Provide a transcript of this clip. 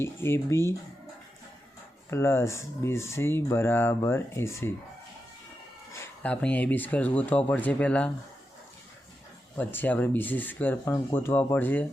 AB plus BC બરાબર એસી. આપણે અહીંયા એબી સ્ક્વેર ગોતવા પડશે પહેલાં, પછી આપણે બીસી સ્ક્વેર પણ ગોતવા પડશે.